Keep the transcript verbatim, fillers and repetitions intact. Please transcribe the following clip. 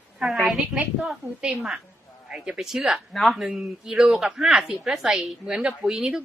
ทลายเล็กๆก็คือเต็มอ่ะใครจะไปเชื่อ เนาะ หนึ่งกิโลกับห้าสิบแล้วใส่เหมือนกับปุ๋ยนี่ทุก